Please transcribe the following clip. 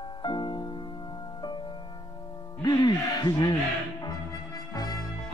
Бери шинель.